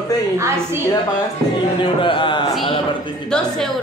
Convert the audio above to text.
Y ni siquiera pagaste ni un euro a la participante. 2 euros.